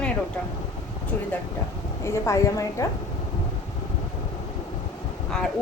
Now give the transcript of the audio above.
ওটা চুড়িদারটা, এই যে পায়জামা এটা। আর।